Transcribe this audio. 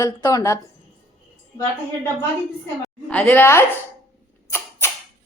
तोंडात. बरं, आता हे डब्बा देतीस काय मला? आदिराज.